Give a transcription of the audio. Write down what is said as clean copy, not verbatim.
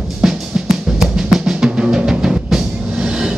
(no speech)